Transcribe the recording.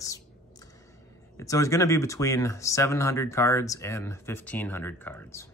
It's always going to be between 700 cards and 1,500 cards.